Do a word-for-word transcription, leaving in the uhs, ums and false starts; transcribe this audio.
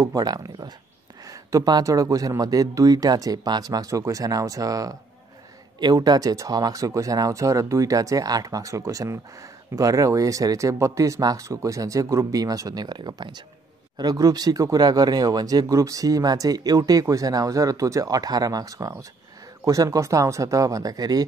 बुकबाट आउने गर्छ। त्यो पाँचवटा क्वेसनमध्ये दुईवटा चाहिँ पाँच मार्क्सको क्वेसन आउँछ, एउटा चाहिँ छ मार्क्सको क्वेसन आउँछ र दुईवटा चाहिँ आठ मार्क्सको क्वेसन गरेर हो। यसरी चाहिँ बत्तीस मार्क्सको क्वेसन चाहिँ ग्रुप बीमा सोध्ने गरेको पाइन्छ। र ग्रुप सीको कुरा गर्ने हो भने चाहिँ ग्रुप सीमा चाहिँ एउटै क्वेसन आउँछ र त्यो चाहिँ अठार मार्क्सको आउँछ। क्वेसन कस्तो आउँछ त भन्दाखेरि।